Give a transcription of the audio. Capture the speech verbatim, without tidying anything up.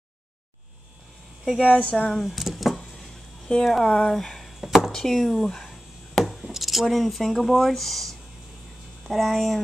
Hey guys, um, here are two wooden fingerboards that I am.